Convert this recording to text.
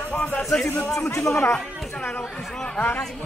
这就是这么进那个哪？下来了，我跟你说啊。